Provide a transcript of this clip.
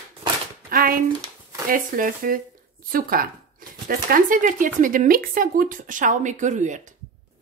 ein Esslöffel Zucker. Das Ganze wird jetzt mit dem Mixer gut schaumig gerührt.